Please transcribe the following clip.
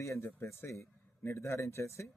అని చెప్పేసి నిర్ధారించేసి.